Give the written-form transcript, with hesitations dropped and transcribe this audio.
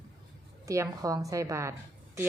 เตรียมของใส่บาตร